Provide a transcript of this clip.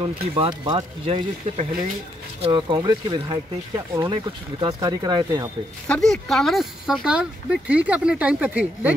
उनकी बात की जाए, जिससे पहले कांग्रेस के विधायक थे, क्या उन्होंने कुछ विकास कार्य कराए थे यहाँ पे? सर जी, कांग्रेस सरकार भी ठीक है अपने टाइम पे थी, लेकिन।